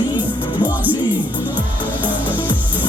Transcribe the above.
Młodzi.